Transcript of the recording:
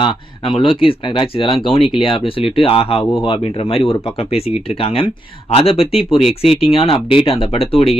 நம்ம லோகேஷ் கனகராஜ் இதெல்லாம் கவனிக்கலையா அப்படின்னு சொல்லிட்டு ஆஹா ஓஹோ அப்படின்ற மாதிரி ஒரு பக்கம் பேசிக்கிட்டு இருக்காங்க. அதை பற்றி இப்போ ஒரு எக்ஸைட்டிங்கான அப்டேட் அந்த படத்துடைய.